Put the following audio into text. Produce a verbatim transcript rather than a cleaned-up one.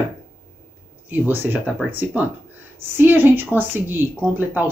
E você já está participando. Se a gente conseguir completar os